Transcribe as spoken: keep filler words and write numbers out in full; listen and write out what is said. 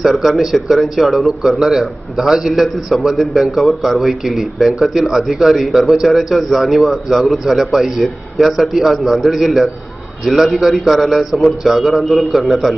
सरकारने शेतकऱ्यांची अडवणूक करणाऱ्या दहा जिल्ह्यातील संबंधित बँकावर कारवाई केली. बँकातील अधिकारी कर्मचाऱ्याच्या जाणीवा जागृत झाल्या पाहिजेत, यासाठी आज नांदेड जिल्ह्यात जिल्हाधिकारी कार्यालयासमोर जागर आंदोलन करण्यात आले.